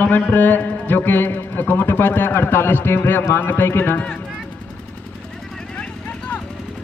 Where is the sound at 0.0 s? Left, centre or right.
Left.